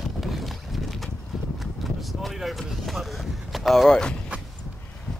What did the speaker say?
Just ollied over this puddle. Alright.